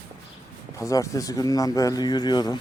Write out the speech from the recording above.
Pazartesi gününden beri yürüyorum.